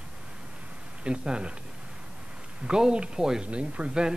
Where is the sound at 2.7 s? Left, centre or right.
Right.